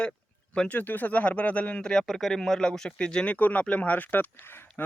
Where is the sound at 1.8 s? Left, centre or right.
Centre.